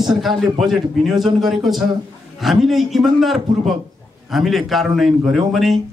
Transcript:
सरकारले बजेट विनियोजन गरेको छ। हामीले इमान्दारपूर्वक हामीले कार्यान्वयन गर्यौँ भने।